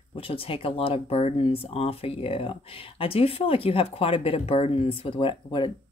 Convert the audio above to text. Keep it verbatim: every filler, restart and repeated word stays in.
which will take a lot of burdens off of you. I do feel like you have quite a bit of burdens with what, what